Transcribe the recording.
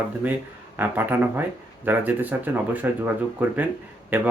মাধ্যমে পাঠানো হয়। যারা যেতে চাচ্ছেন অবশ্যই যোগাযোগ করবেন এবং।